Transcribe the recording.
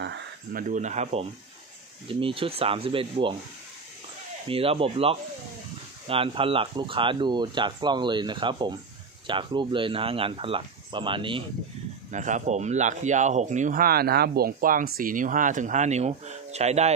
มาดูนะครับผม จะมีชุด 31 บ่วง มีระบบล็อก งานพันหลักลูกค้าดูจากกล้องเลยนะครับผมจากรูปเลยนะงานพันหลักประมาณนี้ นะครับผมหลักยาว6นิ้ว5นะฮะบ่วงกว้าง4นิ้ว5ถึง5นิ้วใช้ได้